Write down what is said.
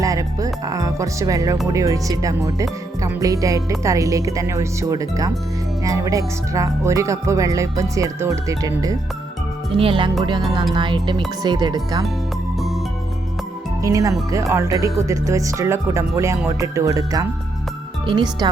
അരപ്പ് കുറച്ച് വെള്ളവും കൂടി ഒഴിച്ചിട്ട് അങ്ങോട്ട് കംപ്ലീറ്റ് ആയിട്ട് കറിയിലേക്ക് തന്നെ ഒഴിച്ചു കൊടുക്കാം. ഞാനിവിടെ എക്സ്ട്രാ 1 കപ്പ് വെള്ളം ഇപ്പം ചേർത്ത് കൊടുത്തിട്ടുണ്ട്. ഇനി എല്ലാം കൂടി ഒന്ന് നന്നായിട്ട് മിക്സ് ചെയ്തെടുക്കാം. ഇനി നമുക്ക് ഓൾറെഡി കുതിർത്ത് വെച്ചിട്ടുള്ള കുടംപുളി അങ്ങോട്ട് ഇട്ട് കൊടുക്കാം. ഇനി സ്റ്റവ്